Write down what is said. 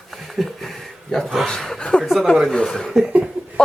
Я тоже. Как заново родился.